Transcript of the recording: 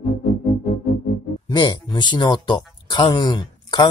命、虫の音、関雲、関。